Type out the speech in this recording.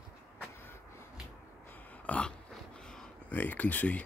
There you can see.